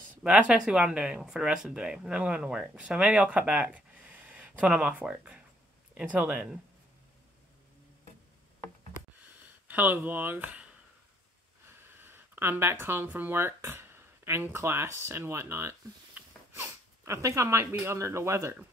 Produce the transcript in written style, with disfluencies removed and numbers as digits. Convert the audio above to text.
But that's basically what I'm doing for the rest of the day. And I'm going to work. So maybe I'll cut back to when I'm off work. Until then. Hello, vlog. I'm back home from work and class and whatnot. I think I might be under the weather.